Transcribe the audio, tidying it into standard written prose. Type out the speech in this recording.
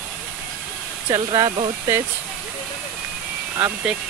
चल रहा है बहुत तेज। आप देख।